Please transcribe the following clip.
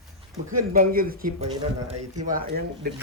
เมื่อคืนเบิ่งอยู่คลิปไอ้นั่นน่ะไอ้ที่ว่ายังดึก